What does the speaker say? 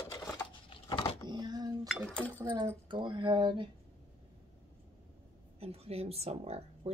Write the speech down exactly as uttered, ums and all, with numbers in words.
And I think we're gonna go ahead and put him somewhere. We're